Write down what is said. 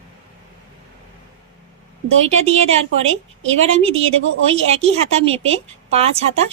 দইটা দিয়ে দেওয়ার পরে এবার আমি দিয়ে দেবো ওই একই হাতা মেপে 5 হাতা।